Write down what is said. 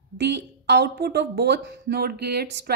The output of both NOT gates